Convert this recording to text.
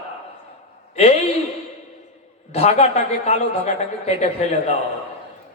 এই ধাগাটাকে, কালো ধাগাটাকে কেটে ফেলে দাও।